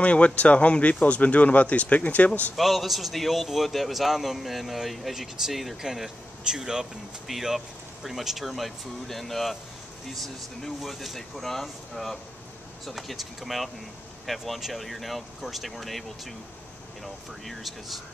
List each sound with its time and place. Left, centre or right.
0.0 s speech: left
2.5 s a man's voice: centre